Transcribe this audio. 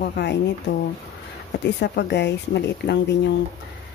Kakain nito. At isa pa guys, maliit lang din yung